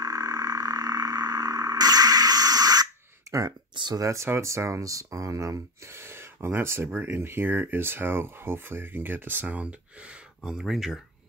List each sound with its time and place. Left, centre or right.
0.0 s frog: right
3.9 s speech: right; by 11.0 s centre